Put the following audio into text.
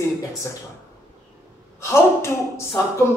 Etc. How to circumvent